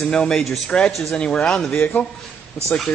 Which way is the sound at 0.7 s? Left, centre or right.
Centre.